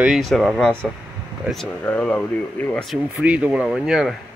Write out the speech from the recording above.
Dice la raza. Ahí se me cayó el abrigo. Digo, hace un frito por la mañana.